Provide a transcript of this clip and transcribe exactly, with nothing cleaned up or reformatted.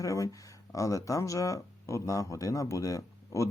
гривень, але там же одна година буде.